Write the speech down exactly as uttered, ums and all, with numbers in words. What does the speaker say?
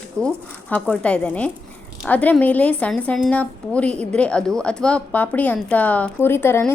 ಹಾಕ್ಕೊಳ್ತಾ ಇದ್ದೇನೆ. ಅದರ ಮೇಲೆ ಸಣ್ಣ ಸಣ್ಣ ಪೂರಿ ಇದ್ದರೆ ಅದು, ಅಥವಾ ಪಾಪಡಿ ಅಂತ ಪೂರಿ ಥರನೇ.